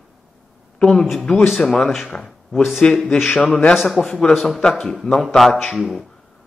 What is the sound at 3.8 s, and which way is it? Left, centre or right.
A man's voice, centre.